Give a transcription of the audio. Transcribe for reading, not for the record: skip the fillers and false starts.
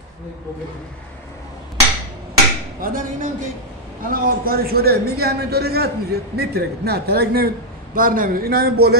بعدا اینم که الان آبکاری شده، می‌گه همینطوری قطع می‌شه، میترکه. نه، ترک نمی بر نمی‌ره. این همین بوله.